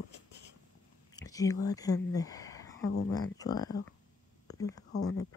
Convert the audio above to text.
찍어야 되는데, 아, 몸이 안 좋아요. 제가 오늘.